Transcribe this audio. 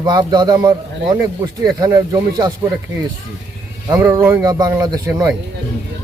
বাপ দাদা আমার অনেক গোষ্ঠী এখানে জমি চাষ করে খেয়ে এসেছি। আমরা রোহিঙ্গা বাংলাদেশে নয়।